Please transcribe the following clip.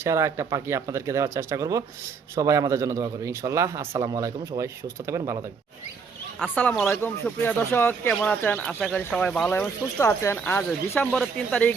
সেরা একটা পাখি আপনাদেরকে দেওয়ার চেষ্টা করব। সবাই আমাদের জন্য দোয়া করবে ইনশাল্লাহ। আসসালামু আলাইকুম, সবাই সুস্থ থাকবেন, ভালো থাকবেন। আসসালামু আলাইকুম সুপ্রিয় দর্শক, কেমন আছেন? আশা করি সবাই ভালো এবং সুস্থ আছেন। আজ ডিসেম্বরের 3 তারিখ।